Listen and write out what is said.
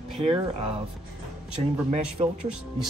Pair of chamber mesh filters. You